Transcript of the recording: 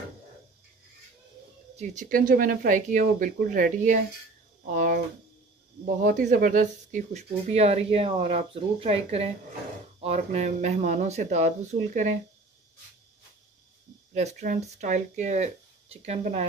जी chicken जो मैंने fry किया वो बिल्कुल रेडी है और बहुत ही ज़बरदस्त इसकी खुशबू भी आ रही है। और आप ज़रूर ट्राई करें और अपने मेहमानों से दाद वसूल करें। रेस्टोरेंट स्टाइल के चिकन बनाया।